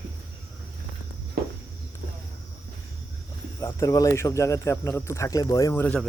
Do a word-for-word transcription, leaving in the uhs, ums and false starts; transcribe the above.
রাতের বেলা এইসব জায়গাতে আপনারা তো থাকলে ভয়ে মরে যাবেন।